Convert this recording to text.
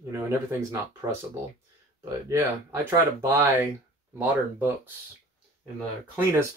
You know, and everything's not pressable. But yeah, I try to buy modern books in the cleanest